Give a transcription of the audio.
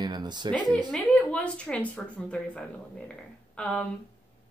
In the 60s. Maybe it was transferred from 35 millimeter.